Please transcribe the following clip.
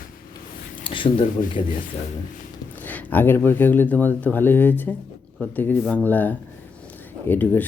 সুন্দর পরীক্ষা দিয়ে আসতে পারবে। আগের পরীক্ষাগুলি তোমাদের তো ভালোই হয়েছে, প্রত্যেকেরই বাংলা, এডুকেশন।